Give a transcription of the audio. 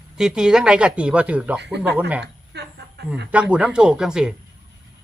ที่ตีจังใดก็ตีบ่ถืกดอกคุณพ่อคุณแม่ จังบุญน้ำโชคจังสิ